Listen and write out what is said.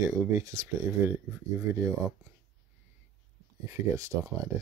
It will be to split your video up if you get stuck like this.